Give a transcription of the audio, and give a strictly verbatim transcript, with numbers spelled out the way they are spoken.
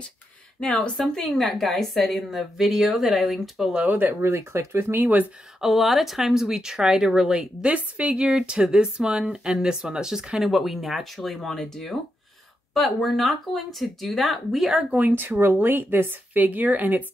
Now, something that Guy said in the video that I linked below that really clicked with me was a lot of times we try to relate this figure to this one and this one. That's just kind of what we naturally want to do. But we're not going to do that. We are going to relate this figure and its